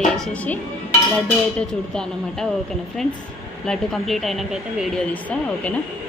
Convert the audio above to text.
వేసేసి లడ్డు అయితే చుడతా అన్నమాట. ఓకేనా ఫ్రెండ్స్, లడ్డు కంప్లీట్ అయినాకైతే వీడియో తీస్తా. ఓకేనా.